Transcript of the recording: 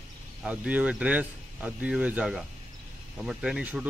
और दिए हुए ड्रेस और दिए हुए जगह। तो हमर ट्रेनिंग शुरू।